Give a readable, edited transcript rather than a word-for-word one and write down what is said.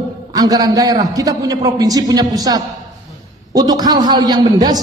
Anggaran daerah, kita punya provinsi, punya pusat. Untuk hal-hal yang mendasar.